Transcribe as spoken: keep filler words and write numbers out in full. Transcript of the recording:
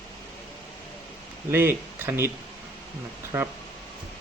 เลขคณิต นะครับ